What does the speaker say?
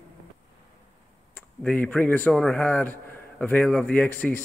The previous owner had availed of the XC.